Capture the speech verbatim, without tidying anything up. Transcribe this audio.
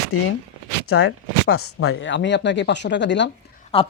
তিন, চার, পাঁচ। ভাই, আমি আপনাকে পাঁচশো টাকা দিলাম।